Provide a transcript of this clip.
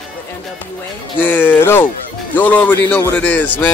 With NWA. Yeah, though. Y'all already know what it is, man.